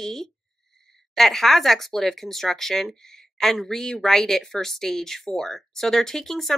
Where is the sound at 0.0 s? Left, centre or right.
Centre.